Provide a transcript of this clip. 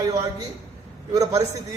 ಆಗಿ ಇವರ ಪರಿಸ್ಥಿತಿ.